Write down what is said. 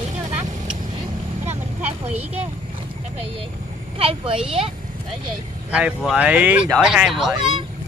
Cái bác. Cái là mình khai vị cái. Khai vị gì? Khai vị á. Để gì? Hai vị, đổi hai vị.